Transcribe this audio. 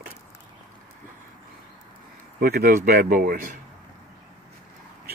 Look at those bad boys.